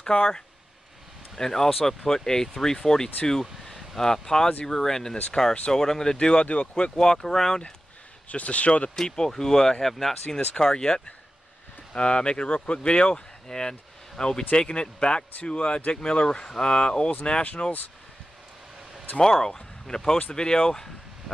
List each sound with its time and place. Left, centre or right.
0.1 s speech: left
1.4 s speech: centre
5.7 s speech: centre
6.1 s speech: left
6.4 s speech: left
7.0 s speech: centre
8.3 s speech: left
8.9 s speech: centre
11.9 s speech: left
13.5 s speech: left
19.2 s speech: centre